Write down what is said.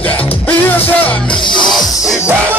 Бьет.